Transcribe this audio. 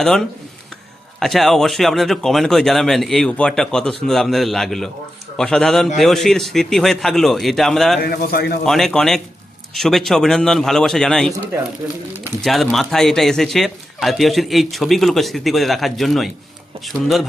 অসাধারণ। আচ্ছা, অবশ্যই আপনারা একটু কমেন্ট করে জানাবেন এই উপহারটা কত সুন্দর আপনাদের লাগলো। অসাধারণ প্রেয়সীর স্মৃতি হয়ে থাকলো এটা। আমরা অনেক অনেক শুভেচ্ছা, অভিনন্দন, ভালোবাসা জানাই যার মাথায় এটা এসেছে, আর প্রেয়সীর এই ছবিগুলোকে স্মৃতি করে রাখার জন্যই সুন্দর।